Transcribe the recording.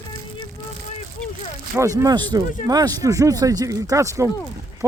Nie było mojej buzi. Chodź, masz tu, rzucaj kaczką.